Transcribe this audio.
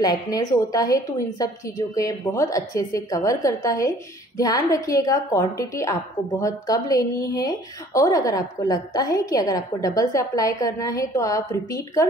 Blackness होता है, तो इन सब चीज़ों को ये बहुत अच्छे से कवर करता है। ध्यान रखिएगा क्वांटिटी आपको बहुत कम लेनी है और अगर आपको लगता है कि अगर आपको डबल से अप्लाई करना है तो आप रिपीट कर।